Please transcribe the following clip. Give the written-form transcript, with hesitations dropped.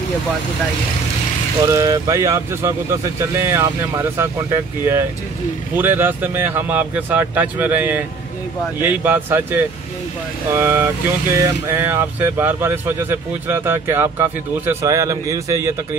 ये बात बताई है। और भाई आप जिस वक्त उधर से चले हैं, आपने हमारे साथ कांटेक्ट किया है। जी। पूरे रास्ते में हम आपके साथ टच में रहे हैं। यही बात सच है। यही बात। क्योंकि मैं आपसे बार बार इस वजह से पूछ रहा था कि आप काफ़ी दूर से सराय आलमगीर से ये तकरीबन।